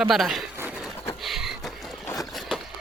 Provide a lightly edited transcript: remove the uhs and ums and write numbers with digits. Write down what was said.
Bara.